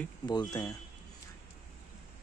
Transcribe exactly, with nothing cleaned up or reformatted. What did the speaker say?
बोलते हैं।